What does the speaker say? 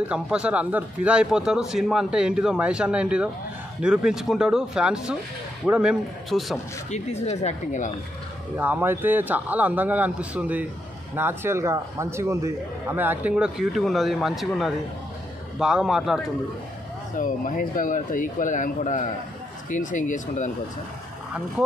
Compulsory అందరు ఫిదా అయిపోతారు. సినిమా అంటే ఏంటిదో, మహేష్ అన్న ఏంటిదో నిరూపించుకుంటాడు. ఫ్యాన్స్ కూడా మేము చూస్తాం. కీర్తి సురేష్ యాక్టింగ్ ఎలా ఉంది? ఆమె అయితే చాలా అందంగా కనిపిస్తుంది, న్యాచురల్గా మంచిగా ఉంది. ఆమె యాక్టింగ్ కూడా క్యూట్గా ఉన్నది, మంచిగా ఉన్నది, బాగా మాట్లాడుతుంది. సో మహేష్ బాబు గారితో ఈక్వల్గా ఆమె కూడా స్క్రీన్ షేరింగ్ చేసుకుంటుంది అనుకోవచ్చు? అనుకో.